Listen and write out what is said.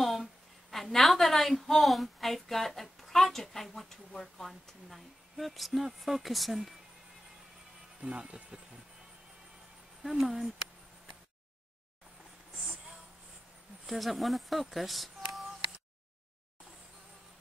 Home, and now that I'm home, I've got a project I want to work on tonight. Oops, not focusing. Zoom out just a tad. Come on. It doesn't want to focus.